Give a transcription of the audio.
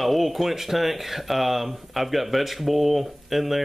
Oil quench tank, I've got vegetable oil in there.